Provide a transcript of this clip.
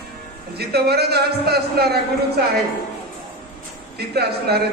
जिथं वरद हस्त असणारा गुरुचा आहे, तिथं असणारे.